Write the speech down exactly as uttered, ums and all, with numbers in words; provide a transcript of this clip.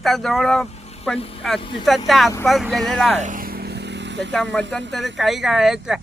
आता जवळ पंच तिसाच्या आसपास गेलेला आहे. त्याच्या मध्यंतरी काही काय आहे.